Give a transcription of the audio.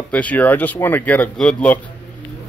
This year, I just want to get a good look.